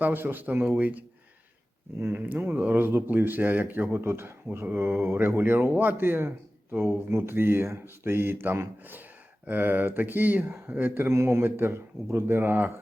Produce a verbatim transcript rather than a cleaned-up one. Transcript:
Встановити. М, Ну, роздуплився, як його тут е, регулювати, то внутрі стоїть там е, такий е, термометр у брудерах.